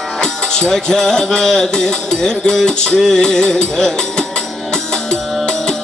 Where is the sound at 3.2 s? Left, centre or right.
Centre.